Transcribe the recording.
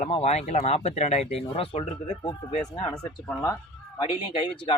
வாங்கிக்கலாம். 42,500 ரூவா சொல்லிருக்குது. கூப்பிட்டு பேசுங்க, அனுசரித்து பண்ணலாம். மடியிலையும் கை வச்சு.